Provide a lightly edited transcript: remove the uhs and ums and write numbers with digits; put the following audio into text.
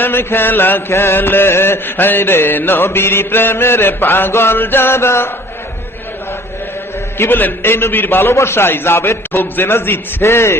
খেলা খেলে, রে নবীর প্রেমের পাগল যারা। কি বলেন, এই নবীর ভালোবাসায় যাবে ঠকছে না জিতছে?